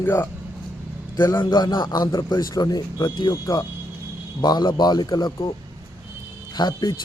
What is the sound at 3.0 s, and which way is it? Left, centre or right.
Speech, left.